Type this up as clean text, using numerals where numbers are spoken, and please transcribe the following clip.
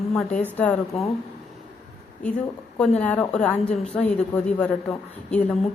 செம்ம டேஸ்ட்டாக இருக்கும். இது கொஞ்ச நேரம் ஒரு 5 நிமிஷம் இது கொதி வரட்டும். இதில்.